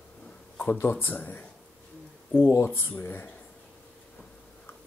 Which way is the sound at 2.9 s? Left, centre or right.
Left.